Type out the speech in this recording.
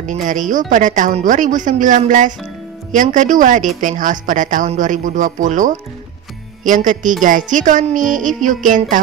Ordinary You pada tahun 2019, yang kedua The Penthouse pada tahun 2020, yang ketiga Cheat on Me If You Can.